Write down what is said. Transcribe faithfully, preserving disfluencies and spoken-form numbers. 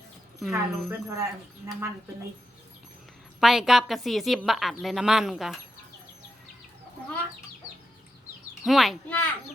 อืม ค่ารถเป็นเท่าไหรน้ำมันเป็นลิตร ไปกลับก็สี่สิบบาทเลยน้ำมันก็ ห่วย น่ะ